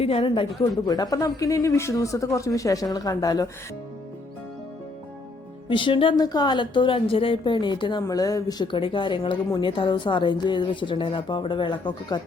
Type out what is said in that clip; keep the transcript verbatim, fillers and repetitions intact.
ഞാൻ ഉണ്ടാക്കി കൊണ്ടുപോയിട്ട്. അപ്പം നമുക്കിനി ഇനി വിഷു ദിവസത്തെ കുറച്ച് വിശേഷങ്ങൾ കണ്ടാലോ. വിഷുവിന്റെ അന്ന് കാലത്ത് ഒരു അഞ്ചര ആയപ്പോൾ എണീറ്റ് നമ്മൾ വിഷുക്കണി കാര്യങ്ങളൊക്കെ മുന്നേ തലേദിവസം അറേഞ്ച് ചെയ്ത് വെച്ചിട്ടുണ്ടായിരുന്നു. അപ്പോൾ അവിടെ വിളക്കൊക്കെ.